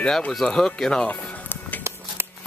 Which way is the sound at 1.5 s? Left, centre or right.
Left.